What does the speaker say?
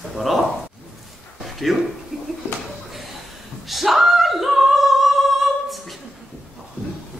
Parat? Still. Charlotte!